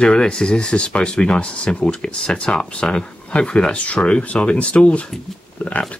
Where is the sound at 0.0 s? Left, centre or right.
Centre.